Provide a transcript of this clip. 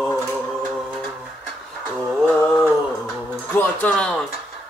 Oh, Guantanamo.